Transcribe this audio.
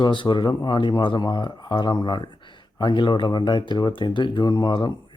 வருடம் ஆனி மாதம் 6ஆம் நாள், ஆங்கில வருடம் 2025 ஜூன் மாதம்.